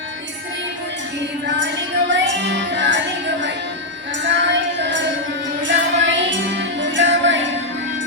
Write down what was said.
तिसरी मुलगी झाली ग बाई, झाली ग बाई, काय करू मुलाबाई, मुलाबाई.